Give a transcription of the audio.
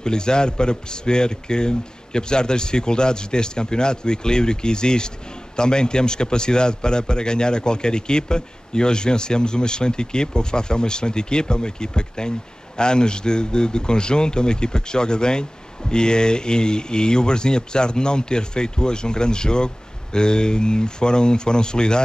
Tranquilizar, para perceber que apesar das dificuldades deste campeonato, do equilíbrio que existe, também temos capacidade para ganhar a qualquer equipa e hoje vencemos uma excelente equipa. O Fafe é uma excelente equipa, é uma equipa que tem anos de conjunto, é uma equipa que joga bem e o Varzim, apesar de não ter feito hoje um grande jogo, foram solidários.